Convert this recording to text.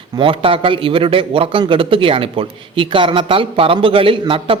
മോഷ്ടാക്കൾ ഇവരുടെ ഉറക്കം കെടുത്തുകയാണിപ്പോൾ. ഇക്കാരണത്താൽ പറമ്പുകളിൽ നട്ട